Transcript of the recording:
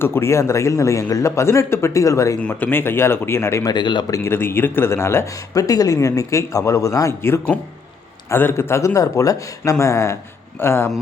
இருக்கக்கூடிய அந்த ரயில் நிலையங்களில் 18 பெட்டிகள் வரை மட்டுமே கையாளக்கூடிய நடைமேடைகள் அப்படிங்கிறது இருக்கிறதுனால பெட்டிகளின் எண்ணிக்கை அவ்வளவு தான் இருக்கும். அதற்கு தகுந்தாற் போல் நம்ம.